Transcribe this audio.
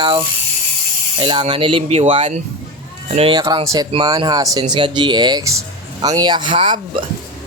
Kailangan nilimpyuhan. Ano niya crankset man, Hasens nga GX. Ang iya hub.